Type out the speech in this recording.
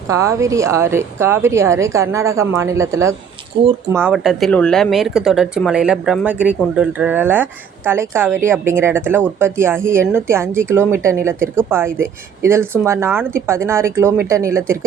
காவிரி ஆறு. காவிரி ஆறு கர்நாடகா மாநிலத்தில் கூர்க் மாவட்டத்தில் உள்ள மேற்கு தொடர்ச்சி மலையில் பிரம்மகிரி குன்றில் தலைக்காவிரி அப்படிங்கிற இடத்துல உற்பத்தியாகி 805 கிலோமீட்டர் நீளத்திற்கு பாயுது. இதில் சுமார் 416 கிலோமீட்டர் நீளத்திற்கு.